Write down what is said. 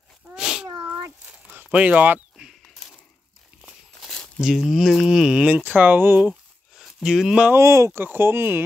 ไม่รอด ยืนหนึ่งแม่นเขา ยืนเมาก็คง